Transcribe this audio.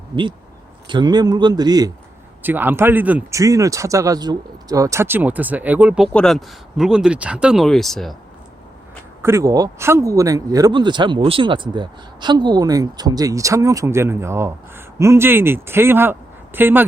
및 경매 물건들이 지금 안 팔리던 주인을 찾아가지고 찾지 못해서 애걸복걸한 물건들이 잔뜩 놓여 있어요. 그리고 한국은행, 여러분들 잘 모르시는 것 같은데, 한국은행 총재 이창용 총재는요, 문재인이 퇴임하기